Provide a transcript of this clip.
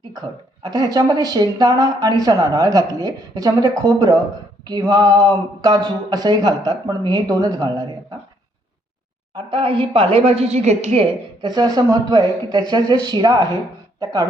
तिखट. आता ह्याच्यामध्ये शेंगदाणा आणि चणा डाळ घातली आहे. ह्याच्यामध्ये खोबरं किंवा काजू असंही घालतात, पण मी हे दोनच घालणार आहे आता. आता ही पालेभाजी जी घेतली आहे त्याचं असं महत्त्व आहे की त्याच्या ज्या शिरा आहेत त्या काढून.